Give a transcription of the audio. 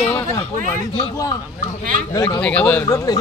Cô nói linh thiêng quá. Lời nói của cô rất là.